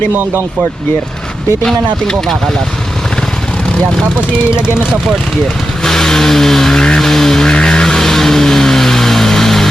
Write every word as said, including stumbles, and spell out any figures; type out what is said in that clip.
Mo hanggang fourth gear. Titingnan natin kung kakalas. Yan, tapos ilagay mo sa fourth gear.